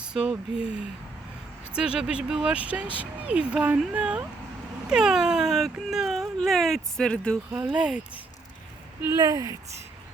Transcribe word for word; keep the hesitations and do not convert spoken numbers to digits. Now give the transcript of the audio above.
Sobie. Chcę, żebyś była szczęśliwa, no. Tak, no, leć, serducho, leć. Leć.